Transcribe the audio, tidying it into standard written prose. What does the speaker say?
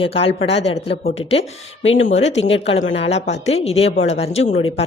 கால்படாத இடத்துல போட்டுட்டு மீண்டும் ஒரு திங்கட்கிழமை நாளாக பார்த்து இதே போல் வரைஞ்சி உங்களுடைய.